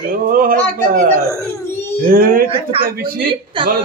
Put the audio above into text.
Ô, rapaz. Eita, tu quer vestir? Bora.